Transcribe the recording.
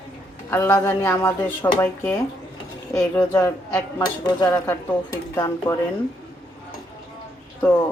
আল্লাহ জানি আমাদের সবাইকে এই রোজা এক মাস রোজা রাখার তৌফিক দান করেন। তো।